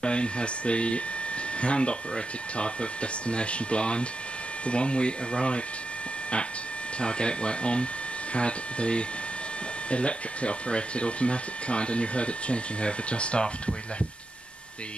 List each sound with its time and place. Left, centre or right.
0.0 s speech: left
7.0 s speech: left